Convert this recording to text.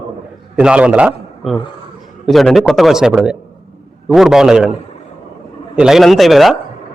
ఇది 400. ఇది చూడండి, కొత్తగా వచ్చినాయి ఇప్పుడు. ఇవి కూడా బాగున్నాయి చూడండి. ఈ లైన్ అంతా ఇవే కదా.